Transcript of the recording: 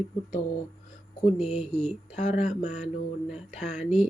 Nibbuto guṇehi dharamāno dāni